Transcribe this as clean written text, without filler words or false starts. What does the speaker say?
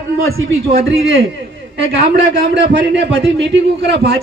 CP Chaudhary છે, એ ગામડા ગામડા ફરીને બધી મિટિંગો કરે.